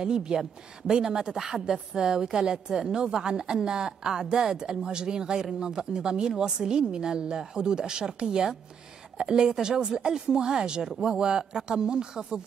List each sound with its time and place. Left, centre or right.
0.0 s a woman's voice: centre